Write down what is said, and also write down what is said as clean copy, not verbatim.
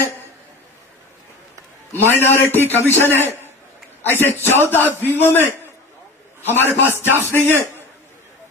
Minority commission है, ऐसे 14 विंगों में हमारे पास स्टाफ नहीं है।